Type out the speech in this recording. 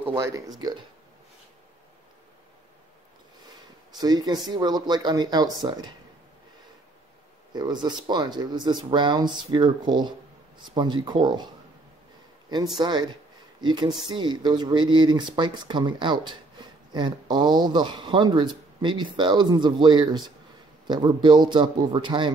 The lighting is good. So you can see what it looked like on the outside. It was a sponge. It was this round, spherical, spongy coral. Inside, you can see those radiating spikes coming out and all the hundreds, maybe thousands of layers that were built up over time.